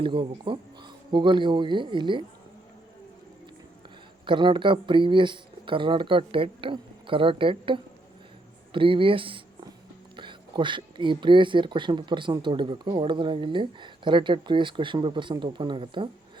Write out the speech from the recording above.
ಹೋಗ್ಬೇಕು. ಗೂಗಲ್ಗೆ ಹೋಗಿ ಇಲ್ಲಿ Karnataka TET, TET previous ಈ previous year question papers ಅಂತ ಹೊಡಿಬೇಕು. ಹೊಡೆದ್ರಾಗ ಇಲ್ಲಿ TET previous question papers ಅಂತ ಓಪನ್ ಆಗುತ್ತೆ.